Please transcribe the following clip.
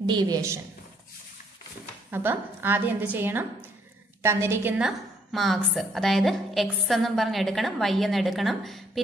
Deviation. അപ്പം ആദ്യം എന്ത് ചെയ്യണം? തന്നിരിക്കുന്ന മാർക്സ്, അതായത് എക്സ് എന്നും പറഞ്ഞെടുക്കണം, വൈ എന്ന് എടുക്കണം.